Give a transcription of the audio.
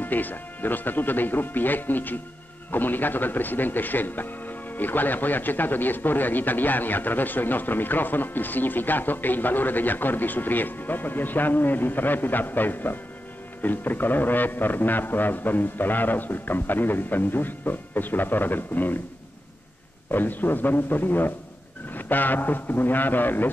Intesa dello Statuto dei gruppi etnici comunicato dal presidente Scelba, il quale ha poi accettato di esporre agli italiani attraverso il nostro microfono il significato e il valore degli accordi su Trieste. Dopo 10 anni di trepida attesa, il tricolore è tornato a sventolare sul campanile di San Giusto e sulla torre del Comune. E il suo sventolio sta a testimoniare le